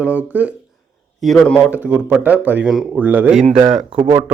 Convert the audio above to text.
அளவுக்கு ஈரோடு மாவட்டத்துக்கு உட்பட்ட பதிவெண் உள்ளது. இந்த குபோட்டா.